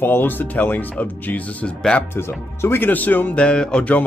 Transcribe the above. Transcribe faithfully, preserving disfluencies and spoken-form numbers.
Follows the tellings of Jesus' baptism. So we can assume that Ojoma